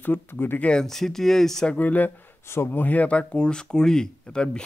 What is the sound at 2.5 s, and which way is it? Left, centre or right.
Speech, left.